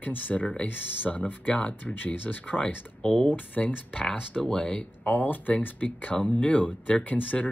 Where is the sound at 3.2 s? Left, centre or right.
Left.